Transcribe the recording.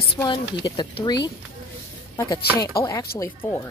This one, you get the three, like a chain. Oh, actually four.